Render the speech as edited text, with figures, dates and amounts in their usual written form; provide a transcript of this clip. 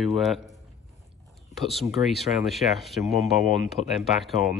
Put some grease around the shaft and one by one put them back on.